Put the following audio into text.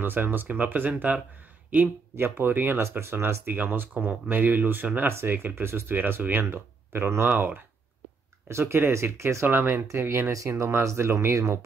No sabemos quién va a presentar y ya podrían las personas, digamos, como medio ilusionarse de que el precio estuviera subiendo, pero no ahora. Eso quiere decir que solamente viene siendo más de lo mismo.